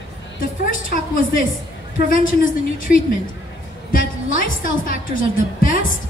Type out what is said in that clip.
The first talk was this: prevention is the new treatment. That lifestyle factors are the best.